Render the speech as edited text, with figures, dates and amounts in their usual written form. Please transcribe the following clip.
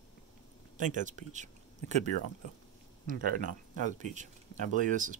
I think that's peach. I could be wrong though. Okay, no, that was peach. I believe this is